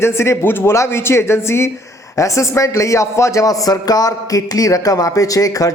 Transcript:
એજન્સીને ભુજ બોલાવી છે. Agency assessment લઈ આપવા, જેમાં સરકાર કેટલી રકમ આપે છે, ખર્ચ.